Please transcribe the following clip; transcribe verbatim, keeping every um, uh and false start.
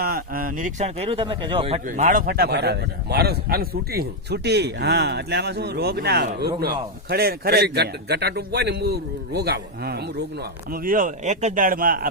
અ, નિરીક્ષણ કર્યું તમે કે જો ફટ- માળો ફટાફટ આવે છે? મારો આને છૂટી હું. છૂટી, હા, એટલે આમાં શું રોગ ના આવે? રોગ નો આવે. ખડે ખરે જ નહીં. ગટાટુપ હોય ને એમાં રોગ આવે, હા. આમાં રોગ નો આવે. આમાં બીજો એક જ દાળમાં.